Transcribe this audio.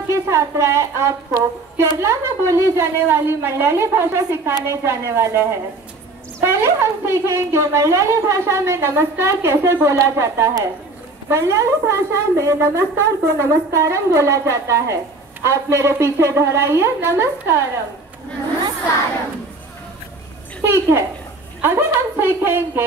की छात्राएं आपको केरला में बोली जाने वाली मलयाली भाषा सिखाने जाने वाले हैं। पहले हम सीखेंगे मलयाली भाषा में नमस्कार कैसे बोला जाता है। मलयाली भाषा में नमस्कार को नमस्कारम बोला जाता है। आप मेरे पीछे दोहराइए, नमस्कारम। नमस्कारम। ठीक है, अभी हम सीखेंगे।